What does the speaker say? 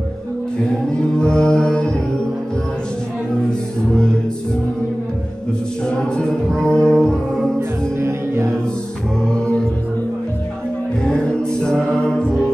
Can you light a match in this wet tomb? I've tried to hold on to the spark. In time.